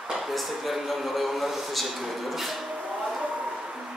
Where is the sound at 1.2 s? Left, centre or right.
Centre.